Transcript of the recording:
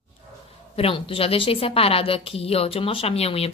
Pronto, já deixei separado aqui, ó. Deixa eu mostrar minha unha.